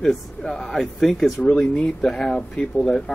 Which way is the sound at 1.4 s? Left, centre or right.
Centre.